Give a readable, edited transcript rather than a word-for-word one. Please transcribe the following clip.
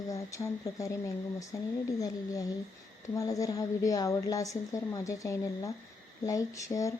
बघा, छान प्रकारे मँगो मस्तानी रेडी झालेली आहे. तुम्हाला जर हा व्हिडिओ आवडला असेल तर माझ्या चॅनलला लाईक, शेअर.